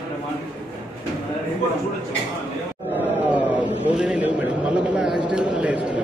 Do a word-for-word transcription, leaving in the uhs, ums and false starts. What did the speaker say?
Close అయినా లేవు madam. మళ్ళీ మళ్ళీ యాజ్ మళ్ళీ వేసుకున్నాం.